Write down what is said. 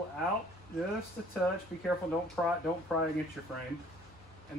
Out just a touch. Be careful, don't pry against your frame. And